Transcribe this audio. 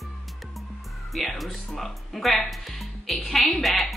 Yeah, it was slow, okay? It came back.